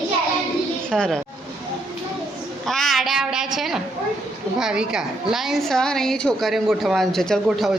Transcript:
સરસ. હા, આડા આવડા છે ને. ભાવિકા, લાઈન સર અહીં છોકરીઓ ગોઠવવાનું છે. ચલ, ગોઠવો.